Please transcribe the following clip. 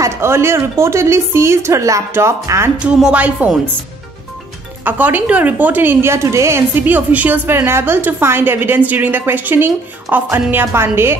Had earlier reportedly seized her laptop and two mobile phones. According to a report in India Today, NCB officials were unable to find evidence during the questioning of Ananya Panday.